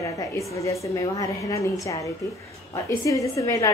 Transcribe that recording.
रहा था, इस वजह से मैं वहाँ रहना नहीं चाह रही थी और इसी वजह से मैं।